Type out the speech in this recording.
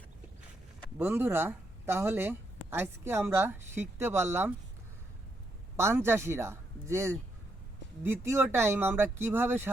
বন্ধুরা, তাহলে আজকে আমরা শিখতে পারলাম পান চাষিরা যে দ্বিতীয় টাইম আমরা কিভাবে।